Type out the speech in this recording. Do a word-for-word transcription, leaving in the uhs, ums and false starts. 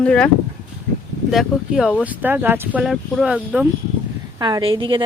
বন্ধুরা দেখো কি অবস্থা গাছপালার পুরো একদম। আর এইদিকে।